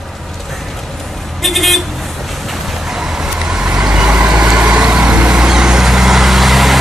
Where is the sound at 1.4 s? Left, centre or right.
Centre.